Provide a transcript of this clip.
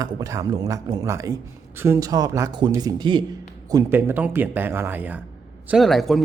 อุปถัมภ์หลงรักหลงไหล ชื่นชอบรักคุณในสิ่งที่คุณเป็นไม่ต้องเปลี่ยนแปลงอะไรอะซึ่งหลายๆคน